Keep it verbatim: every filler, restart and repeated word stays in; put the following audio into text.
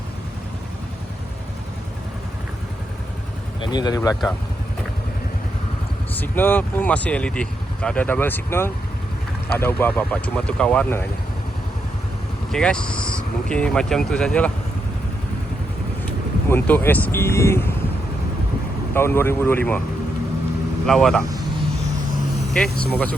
Yang ni dari belakang. Signal pun masih L E D. Tak ada double signal, tak ada ubah apa-apa, cuma tukar warna aja. Okay guys, mungkin macam tu sajalah untuk S E tahun dua ribu dua puluh lima. Lawa tak? Okay, semoga suka.